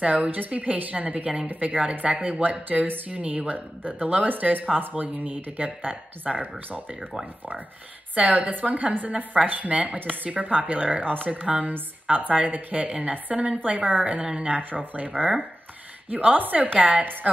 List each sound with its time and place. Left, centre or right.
0.0 s speech: right
1.5 s a woman's voice: right
2.0 s a woman's voice: right
8.1 s a woman's voice: right